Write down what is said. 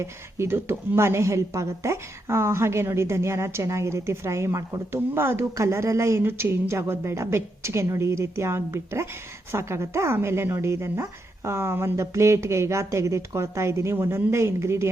ಇದು ತುಂಬಾ ಹೆಲ್ಪ್ ಆಗುತ್ತೆ. ಹಾಗೆ ನೋಡಿ, ಧನಿಯಾನ ಚೆನ್ನಾಗಿ ಈ ರೀತಿ ಫ್ರೈ ಮಾಡಿಕೊಂಡು, ತುಂಬ ಅದು ಕಲರೆಲ್ಲ ಏನು ಚೇಂಜ್ ಆಗೋದು ಬೇಡ, ಬೆಚ್ಚಗೆ ನೋಡಿ ಈ ರೀತಿ ಆಗಿಬಿಟ್ರೆ ಸಾಕಾಗುತ್ತೆ. ಆಮೇಲೆ ನೋಡಿ, ಇದನ್ನು ಒಂದು ಪ್ಲೇಟ್ಗೆ ಈಗ ತೆಗೆದಿಟ್ಕೊಳ್ತಾ ಇದ್ದೀನಿ. ಒಂದೊಂದೇ ಇಂಗ್ರೀಡಿಯೆಂಟ್.